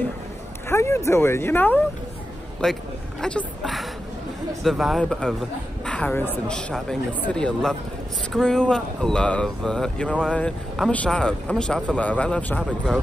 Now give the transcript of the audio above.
How you doing, you know? Like, I just, the vibe of Paris and shopping, the city of love. Screw love. You know what? I'm a shop. I'm a shop for love. I love shopping, so.